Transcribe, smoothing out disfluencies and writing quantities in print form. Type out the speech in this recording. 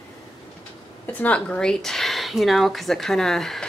It's not great, you know, because it kind of